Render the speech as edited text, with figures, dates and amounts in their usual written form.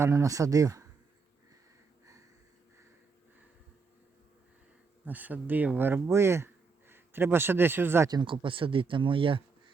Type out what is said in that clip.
Насадив. Насадив верби. Треба ще десь у затінку посадити, тому я.